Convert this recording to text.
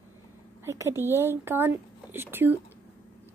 I could yank on to.